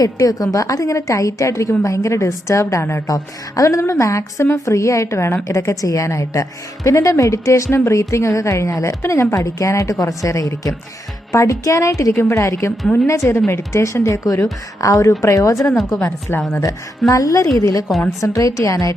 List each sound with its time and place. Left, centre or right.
0.2 s a woman's voice: left
16.3 s a woman's voice: left
17.1 s a woman's voice: left